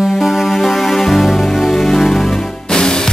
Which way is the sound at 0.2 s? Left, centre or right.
Centre.